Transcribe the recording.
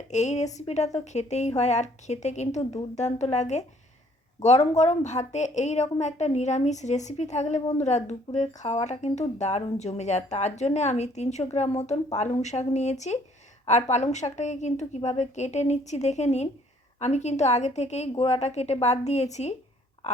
এই রেসিপিটা তো খেতেই হয়, আর খেতে কিন্তু দুর্দান্ত লাগে। গরম গরম ভাতে এই রকম একটা নিরামিষ রেসিপি থাকলে বন্ধুরা দুপুরের খাওয়াটা কিন্তু দারুণ জমে যায়। তার জন্যে আমি 300 গ্রাম মতন পালং শাক নিয়েছি। আর পালং শাকটাকে কিন্তু কিভাবে কেটে নিচ্ছি দেখে নিন। আমি কিন্তু আগে থেকেই গোড়াটা কেটে বাদ দিয়েছি।